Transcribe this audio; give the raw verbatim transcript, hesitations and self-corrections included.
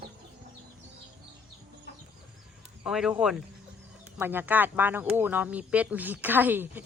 โอ้ยทุกคน บรรยากาศบ้านน้องอู้เนาะมีเป็ดมีไก่